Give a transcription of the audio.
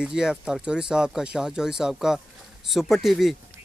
DGF Tariq Chaudhary साहब का, शाह चौधरी साहब का, सुपर TV।